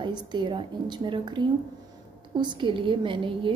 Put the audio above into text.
13 inch में रख रही हूँ। तो उसके लिए मैंने ये